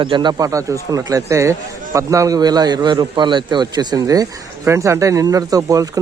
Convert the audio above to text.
జెండా పాట చూసుకున్నట్లయితే 14,020 రూపాయలు అయితే వచ్చేసింది ఫ్రెండ్స్. అంటే నిన్నటితో పోల్చుకున్న.